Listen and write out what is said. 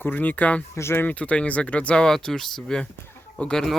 Kurnika, żeby mi tutaj nie zagradzała, tu już sobie ogarnąłem.